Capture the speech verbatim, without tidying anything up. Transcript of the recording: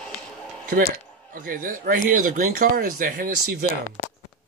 Come here. Okay, this, right here, the green car is the Hennessey Venom.